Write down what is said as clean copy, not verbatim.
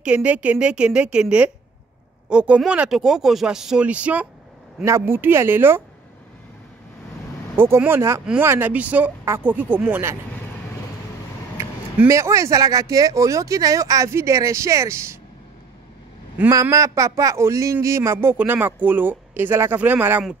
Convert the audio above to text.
Kende, kende, kende, kende, okomona tokoki kozwa solution na butu ya lelo. Okomona mwana biso akoki komonana. Mais oyo ezalaka ke oyoki na yo avis de recherche, mama, papa, olingi maboko na makolo, ezalaka vraiment malamu.